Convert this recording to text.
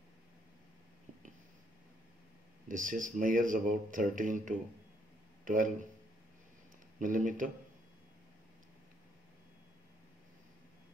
This is measures about 13 to 12 millimeter.